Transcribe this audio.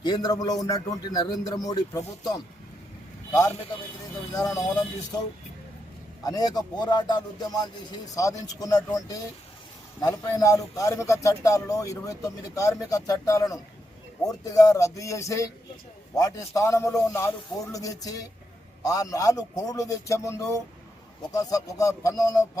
కేంద్రంలో ఉన్నటువంటి నరేంద్ర మోడీ ప్రభుత్వం కార్మిక వ్యతిరేక విధానాన్ని అవలంబిస్తూ అనేక పోరాటాలు, ఉద్యమాలు చేసి సాధించుకున్నటువంటి 44 కార్మిక చట్టాలలో 29 కార్మిక చట్టాలను పూర్తిగా రద్దు చేసి వాటి స్థానంలో 4 కోడ్లు తెచ్చి, ఆ 4 కోడ్లు తెచ్చే ముందు ఒక 19.